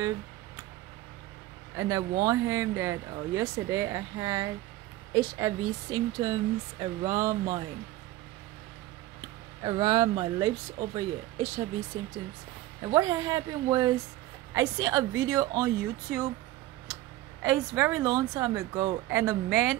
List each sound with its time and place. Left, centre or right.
1.8 s speech: centre
9.6 s speech: centre
12.8 s speech: centre
17.4 s speech: centre